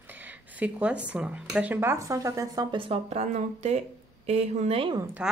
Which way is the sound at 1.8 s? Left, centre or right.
Right.